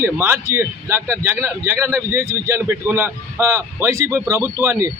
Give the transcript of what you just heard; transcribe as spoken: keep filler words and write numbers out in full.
మార్చి doctor Jagan Jagananna విదేశీ విద్యను పెట్టుకున్న ఆ, వైసీపీ ప్రభుత్వాన్ని.